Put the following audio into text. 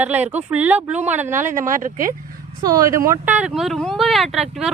இருக்கும். ஃபுல்லாக ப்ளூம் ஆனதுனால இந்த மாதிரி இருக்குது. ஸோ இது மொட்டாக இருக்கும்போது ரொம்பவே அட்ராக்டிவாக.